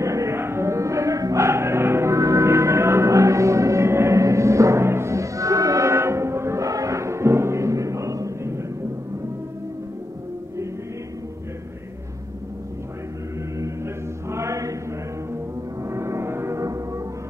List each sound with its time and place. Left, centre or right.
0.0 s music: right
14.3 s chant: right
15.3 s music: right